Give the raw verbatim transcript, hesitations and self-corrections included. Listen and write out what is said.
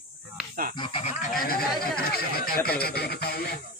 मोठा फटका पाहायला. क्षेत्ररक्षक होता, त्या चेंडूवर पाहूया.